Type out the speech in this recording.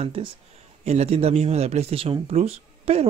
Antes en la tienda misma de PlayStation Plus, pero.